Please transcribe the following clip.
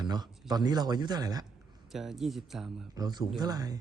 เนาะตอนนี้เราอายุเท่าไหร่ละ จะ23ครับ เราสูงเท่าไหร่